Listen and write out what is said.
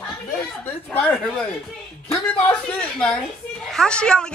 Bitch, man, give me my shit, man. How she only